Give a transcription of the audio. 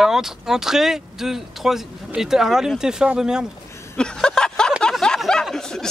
Entrée, 2, 3. Et rallume tes phares de merde.